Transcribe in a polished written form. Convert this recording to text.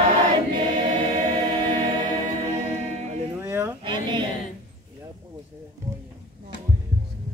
Haleluya. Amen. Yakwa gose moye.